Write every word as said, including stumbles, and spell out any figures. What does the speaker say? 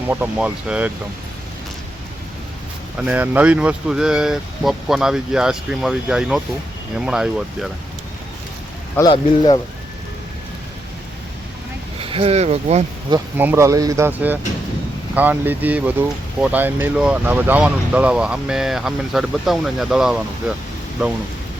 મોટો મોલ છે એકદમ. અને નવીન વસ્તુ છે, પોપકોર્ન આવી ગયા, આઈસ્ક્રીમ આવી ગયા. એ નહોતું, હમણાં આવ્યું અત્યારે. હાલા બિલ લે હવે. હે ભગવાન, જો મમરા લઈ લીધા છે, ખાંડ લીધી, બધું કોટ અહીં મેલો અને હવે જવાનું છે દળાવવા. સામે સામેની સાઈડ બતાવું ને, ત્યાં દળાવવાનું છે દવણું.